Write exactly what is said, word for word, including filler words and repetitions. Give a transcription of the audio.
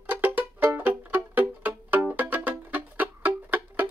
(no speech)